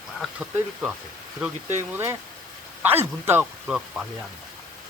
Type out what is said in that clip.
막 더 때릴 것 같아요. 그러기 때문에 빨리 문 따갖고 들어가고 말려야 합니다.